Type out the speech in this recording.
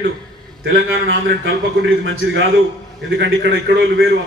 తెలంగాణ ఆంధ్రని కలపకుండా ఇది మంచిది కాదు, ఎందుకంటే ఇక్కడ వాళ్ళు వేరు.